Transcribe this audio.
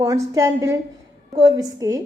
Konstantin Tsiolkovsky.